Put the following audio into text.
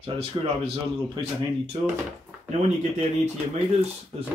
So the screwdriver is a little piece of handy tool. Now when you get down into your meters as